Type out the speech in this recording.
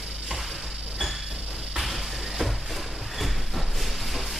(no speech)